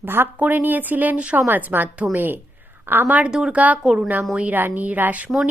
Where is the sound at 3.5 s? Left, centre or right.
Right.